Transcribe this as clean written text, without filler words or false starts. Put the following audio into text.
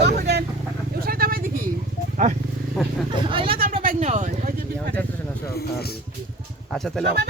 আচ্ছা তাহলে।